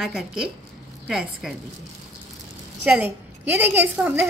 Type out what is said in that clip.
करके प्रेस कर दीजिए। चलें, ये देखिए इसको हमने।